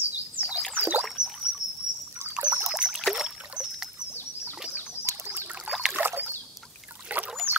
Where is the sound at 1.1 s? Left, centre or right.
Centre.